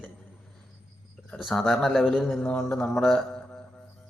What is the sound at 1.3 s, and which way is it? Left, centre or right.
Speech, centre.